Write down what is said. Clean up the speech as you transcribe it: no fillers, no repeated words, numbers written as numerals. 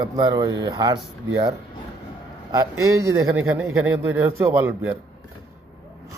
আপনার ওই হার্স বিয়ার। আর এই যে দেখেন এখানে এখানে কিন্তু এটা হচ্ছে ওভারলোড বিয়ার।